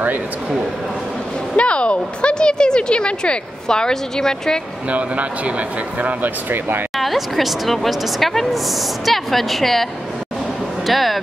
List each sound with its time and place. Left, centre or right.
1.6 s speech: left
4.8 s speech: right
7.0 s a woman's voice: centre
10.9 s a woman's voice: centre